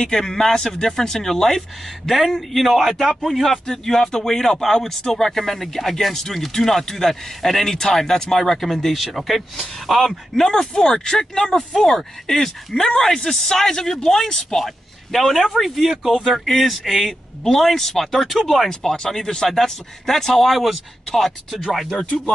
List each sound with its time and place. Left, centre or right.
0.0 s speech: centre
0.6 s a man's voice: left; by 3.5 s centre
3.6 s speech: centre
8.8 s a man's voice: centre
10.0 s speech: centre
15.3 s a man's voice: centre
16.3 s a man's voice: centre